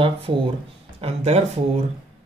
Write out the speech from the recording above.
4, and therefore.